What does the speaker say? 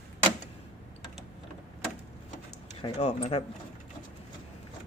ไขออกนะครับ